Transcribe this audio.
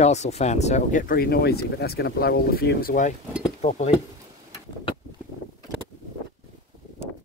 Castle fan, so it'll get pretty noisy, but that's going to blow all the fumes away properly.